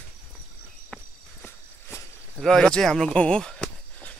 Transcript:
र यो चाहिँ हाम्रो गाउँ हो।